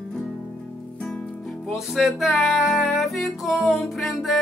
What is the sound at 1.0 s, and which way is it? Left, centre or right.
Music, centre.